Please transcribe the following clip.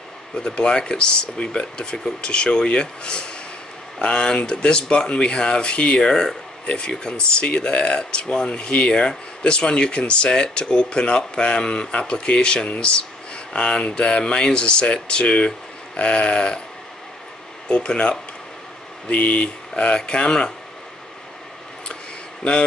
With the black it's a wee bit difficult to show you. And this button we have here, if you can see that one here, this one you can set to open up applications, and mine's is set to open up the camera. Now